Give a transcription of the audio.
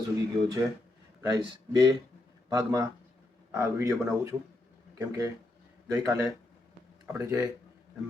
ઉગી ગયો છે. ગાઈસ, બે ભાગમાં આ વિડીયો બનાવું છું, કેમ કે ગઈકાલે આપણે જે